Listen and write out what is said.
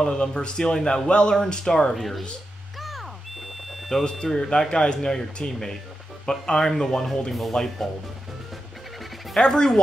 One of them for stealing that well-earned star of yours. Those three, that guy's now your teammate, but I'm the one holding the light bulb. Everyone!